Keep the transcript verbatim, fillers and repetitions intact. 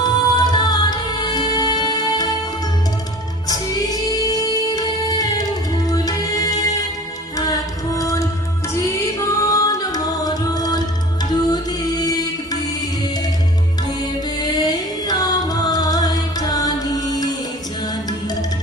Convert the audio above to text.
ছিলেন ভুলে, এখন জীবন মরণ দুদিক দিয়ে নেবে আমায় টানি জানি।